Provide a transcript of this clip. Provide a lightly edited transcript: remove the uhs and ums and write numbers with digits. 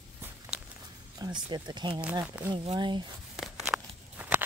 Let's get the can up anyway.